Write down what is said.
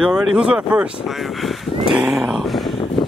You already? Who's went first? I am. Damn.